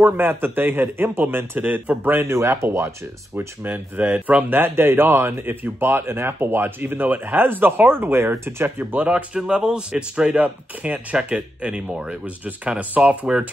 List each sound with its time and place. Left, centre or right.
0.0 s speech: right
2.2 s speech: right
3.3 s speech: right
9.3 s speech: centre